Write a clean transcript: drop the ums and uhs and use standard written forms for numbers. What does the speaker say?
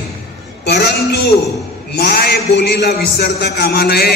परंतु माय बोलीला विसरता कामा नये.